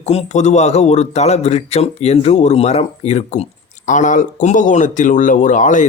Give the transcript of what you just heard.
பொதுவாக ஒரு தல விருட்சம் என்று ஒரு மரம் இருக்கும். ஆனால் கும்பகோணத்தில் உள்ள ஒரு ஆலய.